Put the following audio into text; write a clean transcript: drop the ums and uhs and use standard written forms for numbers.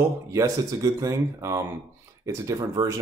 Yes, it's a good thing. It's a different version.